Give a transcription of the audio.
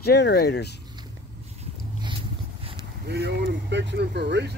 Generators. Videoing them, fixing them for a reason.